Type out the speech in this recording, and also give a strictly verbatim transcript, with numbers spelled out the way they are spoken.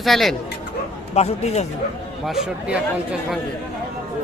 চাইলেন? বাষট্টি আছে। বাষট্টি আর পঞ্চাশ ভাঙবে।